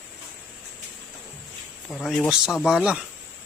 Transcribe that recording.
Para iwas sa abala.